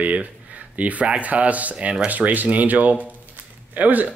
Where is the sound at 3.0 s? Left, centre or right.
Right.